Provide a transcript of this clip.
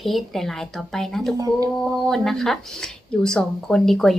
ເທດຫຼາຍໆຕໍ່ໄປนะทุกคนนะคะ อยู่สองคนดีกว่า